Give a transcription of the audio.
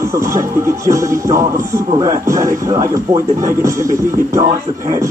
So check the agility, dog, I'm super athletic. I avoid the negativity and dodge the pandemic.